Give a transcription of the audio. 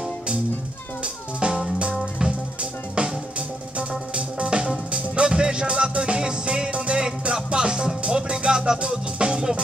Não tem charlatanice nem trapaça. Obrigado a todos do movimento.